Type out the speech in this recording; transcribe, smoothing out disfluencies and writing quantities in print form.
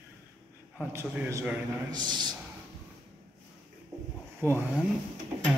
Also view is very nice. One.